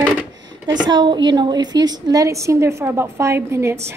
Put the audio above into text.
That's how, you know, if you let it simmer for about 5 minutes.